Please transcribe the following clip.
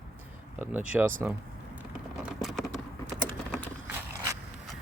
Одночасно.